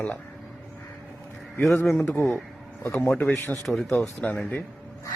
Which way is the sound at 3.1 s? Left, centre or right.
Centre.